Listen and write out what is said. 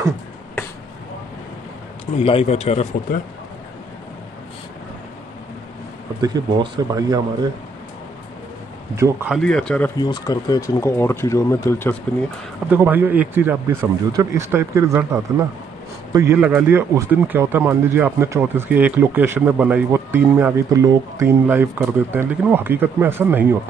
Live HRF होता है। अब देखिए बहुत से भाई हमारे जो खाली HRF use करते हैं, जिनको और चीज़ों में दिलचस्पी नहीं है। अब देखो भाई एक चीज़ आप भी समझो, जब इस टाइप के रिजल्ट आते हैं ना तो ये लगा लिया उस दिन क्या होता है, मान लीजिए आपने 34 की एक लोकेशन में बनाई, वो 3 में आ गई तो लोग 3 लाइव कर देते हैं, लेकिन वो हकीकत में ऐसा नहीं होता।